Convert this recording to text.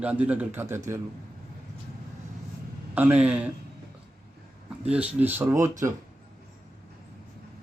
ગાંધીનગર ખાતે થયેલું અને દેશની સર્વોચ્ચ.